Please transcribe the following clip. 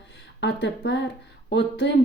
А тепер отим.